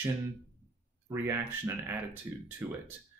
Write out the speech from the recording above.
Reaction and attitude to it.